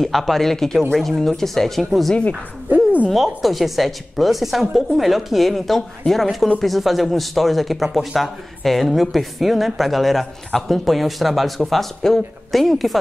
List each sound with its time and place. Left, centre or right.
0.0 s speech: centre
2.7 s a sound: right
3.2 s speech: centre